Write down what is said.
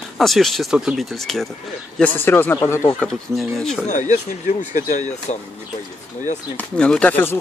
У нас, видишь, чисто вот любительские это. Если серьезная подготовка, тут не Не знаю, я с ним дерусь, хотя я сам не боец. Но я с ним. Не, ну у тебя физуха.